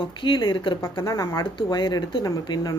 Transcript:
கீழே இருக்கிற பக்கம் தான் நம்ம அடுத்து ஒயர் எடுத்து நம்ம பின்னணும்.